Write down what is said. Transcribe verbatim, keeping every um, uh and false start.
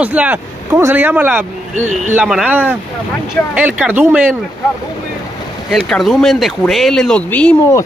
La, ¿cómo se le llama la, la manada? La mancha. El cardumen. El cardumen. El cardumen de jureles, los vimos.